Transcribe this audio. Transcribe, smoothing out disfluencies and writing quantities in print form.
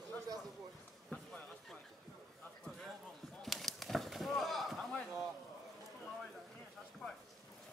Качпай, качпай. Качпай.